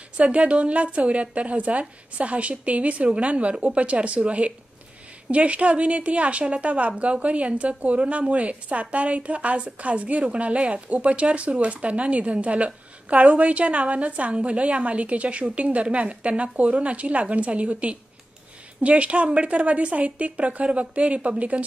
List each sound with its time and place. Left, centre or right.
0.2 s speech: right